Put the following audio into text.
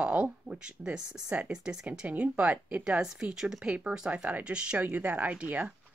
Which this set is discontinued, but it does feature the paper, so I thought I'd just show you that idea.